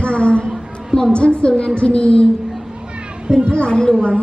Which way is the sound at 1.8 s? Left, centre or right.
Left.